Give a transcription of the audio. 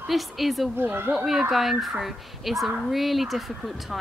This is a war. What we are going through is a really difficult time.